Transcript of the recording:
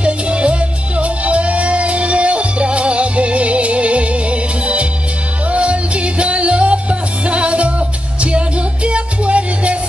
Te encuentro, vuelve otra vez. Olvida lo pasado, ya no te acuerdes.